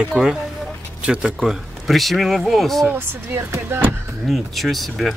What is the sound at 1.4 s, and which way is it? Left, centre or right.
Speech, centre.